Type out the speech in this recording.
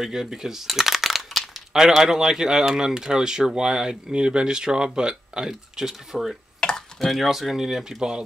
Good because I don't like it. I'm not entirely sure why I need a bendy straw, but I just prefer it. And you're also going to need an empty bottle.